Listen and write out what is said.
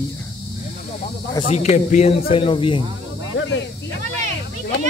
Así que piénsenlo bien.